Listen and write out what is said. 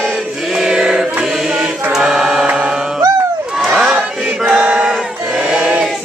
Dear Petra. Happy birthday.